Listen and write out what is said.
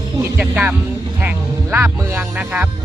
กิจกรรมแข่งลาบเมืองนะครับ